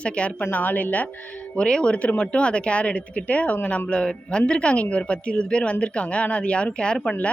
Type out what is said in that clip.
Care பண்ண ஆள் இல்லை. ஒரே ஒருத்தர் மட்டும் அதை கேர் எடுத்துக்கிட்டு அவங்க நம்மள வந்திருக்காங்க. இங்கே ஒரு 10-20 பேர் வந்திருக்காங்க. ஆனால் அது யாரும் கேர் பண்ணல.